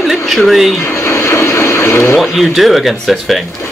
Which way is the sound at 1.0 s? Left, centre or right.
Left.